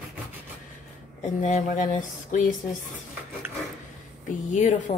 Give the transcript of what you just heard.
And then we're gonna squeeze this beautiful